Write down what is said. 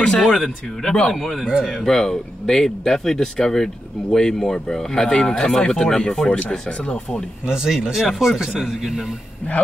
More than two. Definitely more than two. Bro, they definitely discovered way more, bro. How'd they even come up with the number 40%? It's a little 40. Let's see. Let's see. Yeah, 40% is a good number. How